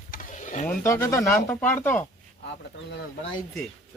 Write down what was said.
હું તો કહેતો નામ તો પાડતો. આપણે ત્રણ જણા બનાવી જ છે.